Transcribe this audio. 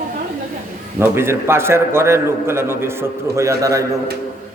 নবীজির পাশের ঘরের লোকগুলো নবীর শত্রু হইয়া দাঁড়াইল।